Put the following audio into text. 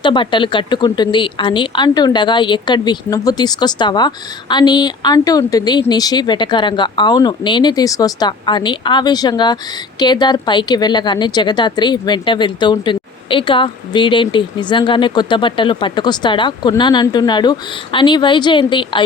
బట్టలు కట్టుకుంటుంది అని అంటుండగా, ఎక్కడివి నువ్వు తీసుకొస్తావా అని అంటూ ఉంటుంది నిషి వెటకారంగా. అవును నేనే తీసుకొస్తా అని ఆవేశంగా కేదార్ పైకి వెళ్ళగానే జగదాత్రి వెంట వెళ్తూ ఉంటుంది. ఇక వీడేంటి నిజంగానే కొత్త బట్టలు పట్టుకొస్తాడా, కొన్నానంటున్నాడు అని వైజయంతి.